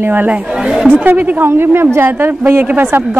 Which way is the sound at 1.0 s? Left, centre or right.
Right.